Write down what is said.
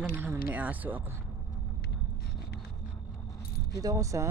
Alam mo naman may aso ako. Dito ako sa